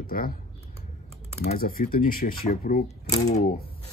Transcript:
Tá? Mas a fita de enxertia pro